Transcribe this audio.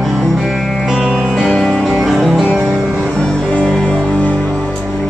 (no speech)